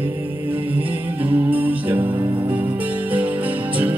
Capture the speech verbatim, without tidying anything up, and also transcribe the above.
Alléluia.